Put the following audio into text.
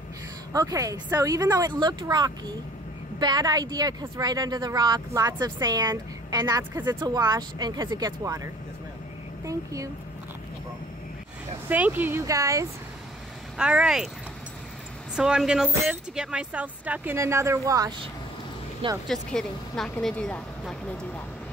Okay, so even though it looked rocky, bad idea because right under the rock, lots of sand, and that's because it's a wash and because it gets water. Yes, ma'am. Thank you. No problem. Thank you, you guys. All right. So I'm going to live to get myself stuck in another wash. No, just kidding. Not going to do that. Not going to do that.